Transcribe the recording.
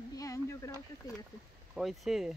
Bien, yo creo que sí, así. Hoy sí.